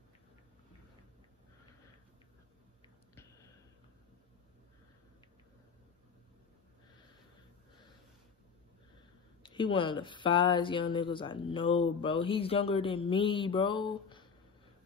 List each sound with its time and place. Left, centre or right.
9.4 s speech: centre